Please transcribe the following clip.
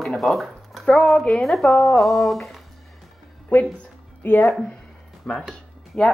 In a bog. Frog in a bog. With, yeah. Mash. Yeah.